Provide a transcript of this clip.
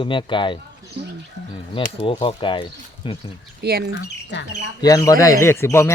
แม่กาย แม่สูพ่อกาย เปลี่ยน จ้ะ เปลี่ยนบ่ได้เลขสิบ่แม่น